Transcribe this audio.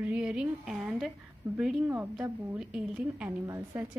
Rearing and breeding of the wool yielding animals such